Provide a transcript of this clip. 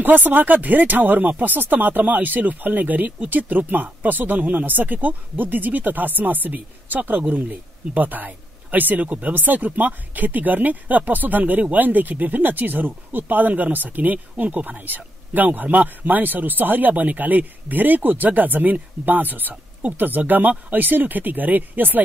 सङ्खुवासभाका धेरै ठाउँहरूमा प्रशस्त मात्रामा ऐसेलु फल्ने गरी उचित रूपमा प्रशोधन हुन नसकेको बुद्धिजीवी तथा समाजसेवी चक्र गुरुङले बताए। ऐसेलुको व्यावसायिक रूपमा खेती गर्ने र प्रशोधन गरी वाइनदेखि विभिन्न चीजहरू उत्पादन गर्न सकिने उनको भनाइ छ। गाउँघरमा मानिसहरू सहरिया बनेकाले धेरैको जग्गा जमिन बाँझो छ। उक्त जग्गामा ऐसेलु खेती गरे यसलाई।